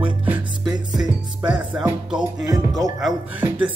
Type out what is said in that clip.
Quick, spit, hit, spaz out, go in, go out. This.